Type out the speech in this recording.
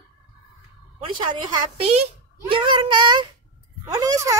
Monish, are you happy? இங்க பாருங்க மோனிஷ்.